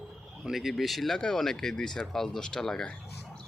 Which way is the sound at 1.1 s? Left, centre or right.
Centre.